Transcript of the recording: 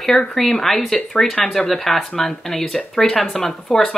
Repair Cream. I used it 3 times over the past month and I used it 3 times a month before, so